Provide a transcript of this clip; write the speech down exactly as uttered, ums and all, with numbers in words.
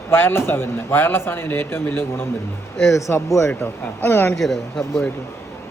Wireless ആണ് വരുന്നത്. Wireless ആണ് ഇതിന്റെ ഏറ്റവും വലിയ ഗുണം വരുന്നത്. ഏ, സബുമായിട്ടോ? അത് കാണിച്ചു തരാമോ സബുമായിട്ട്?